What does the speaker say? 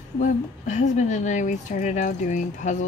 My husband and I, we started out doing puzzles.